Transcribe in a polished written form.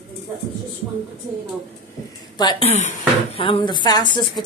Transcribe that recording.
That was just one potato. But I'm the fastest potato.